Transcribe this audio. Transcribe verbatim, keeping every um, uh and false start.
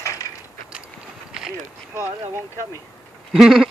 I need a spot that won't cut me.